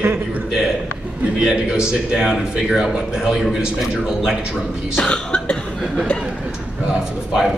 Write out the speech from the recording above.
You were dead. And you had to go sit down and figure out what the hell you were going to spend your Electrum pieces on for the 5.